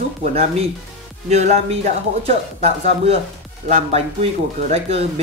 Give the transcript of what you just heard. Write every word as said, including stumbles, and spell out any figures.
Giúp của Nami. Nhờ Nami đã hỗ trợ tạo ra mưa, làm bánh quy của Cracker.